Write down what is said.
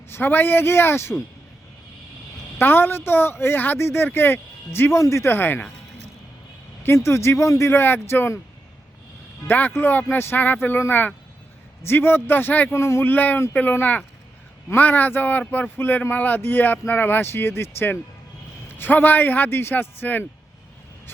সবাই এগিয়ে আসুন, তাহলে তো এই হাদিদেরকে জীবন দিতে হয় না। কিন্তু জীবন দিল একজন, ডাকলো আপনার সাড়া পেল না, জীবদ্দশায় কোনো মূল্যায়ন পেল না, মারা যাওয়ার পর ফুলের মালা দিয়ে আপনারা ভাসিয়ে দিচ্ছেন, সবাই হাদি সাজছেন।